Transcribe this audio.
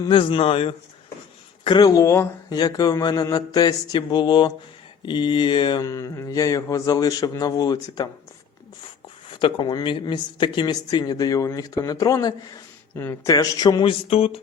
Не знаю. Крило, яке у мене на тесті було, і я його залишив на вулиці там в такій місцині, де його ніхто не троне. Теж чомусь тут.